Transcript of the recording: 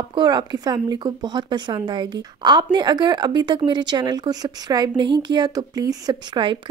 आपको और आपकी फैमिली को बहुत पसंद आएगी। आपने अगर अभी तक मेरे चैनल को सब्सक्राइब नहीं किया तो प्लीज़ सब्सक्राइब।